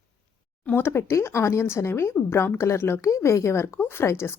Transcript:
మూత పెట్టి ఆనియన్స్ అనేవి బ్రౌన్ కలర్లోకి వేగే వరకు ఫ్రై చేసుకోవాలి.